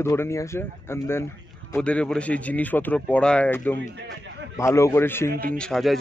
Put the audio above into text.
ধরে নিয়ে আসে, অ্যান্ড then ওদের উপরে সেই জিনিসপত্র পরায়, একদম ভালো করে শিং টিং সাজায়।